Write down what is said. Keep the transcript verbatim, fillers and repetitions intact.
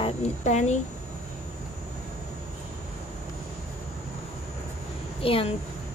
Benny. And.